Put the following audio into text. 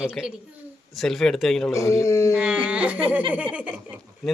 Okay, selfie എടുത്തു കഴിഞ്ഞിട്ടുള്ള video. ഇനി.